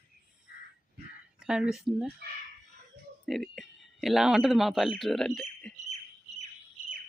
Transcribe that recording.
కనిపిస్తుందా? ఇది ఇలా ఉంటుంది మా పల్లెటూరు అంటే.